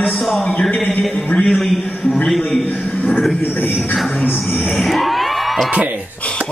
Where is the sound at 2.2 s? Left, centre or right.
Centre.